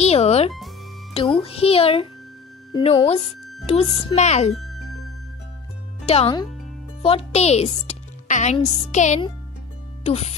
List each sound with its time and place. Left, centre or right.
0.0 s music: left
1.4 s speech: left
4.6 s music: centre
6.0 s speech: left